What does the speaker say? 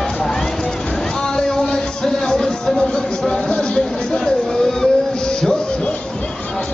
Allez, on accélère, c'est bon comme ça. Flashback, chaud.